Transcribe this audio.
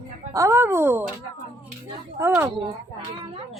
ও বাবু, ও বাবু।